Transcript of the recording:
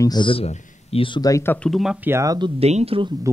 É verdade. Isso daí está tudo mapeado dentro do